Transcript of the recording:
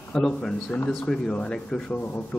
Hello friends, in this video I like to show how to